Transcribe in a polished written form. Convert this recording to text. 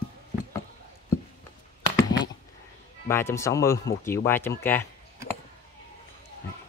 Đấy, 360, 1.300.000.